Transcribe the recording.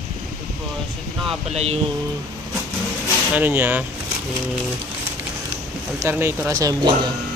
Tapos ito na nga pala yung ano niya, yung alternator assembly niya.